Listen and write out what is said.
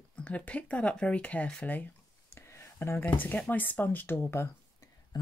I'm going to pick that up very carefully, and I'm going to get my sponge dauber and